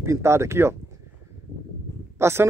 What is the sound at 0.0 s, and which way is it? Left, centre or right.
Speech, right.